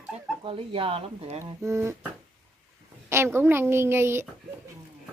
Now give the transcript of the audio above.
Chắc cũng có lý do lắm thì ăn. Ừ. Em cũng đang nghi nghi.